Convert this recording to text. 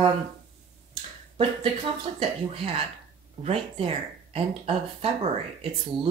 But the conflict that you had right there, end of February, it's